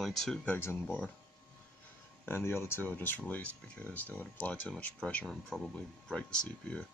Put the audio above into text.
Only two pegs on board, and the other two are just released because they would apply too much pressure and probably break the CPU.